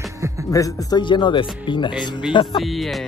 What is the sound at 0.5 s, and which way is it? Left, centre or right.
Speech, centre.